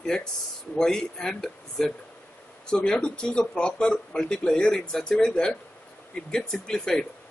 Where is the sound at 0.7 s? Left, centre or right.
Centre.